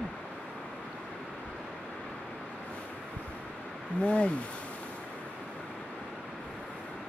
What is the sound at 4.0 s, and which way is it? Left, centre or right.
Speech, left.